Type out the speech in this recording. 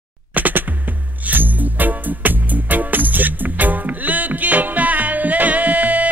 Looking my love.